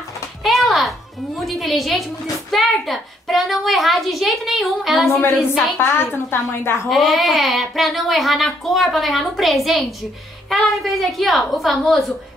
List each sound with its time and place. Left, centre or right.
0.4 s a woman's voice: centre
5.8 s a woman's voice: left
6.9 s speech: centre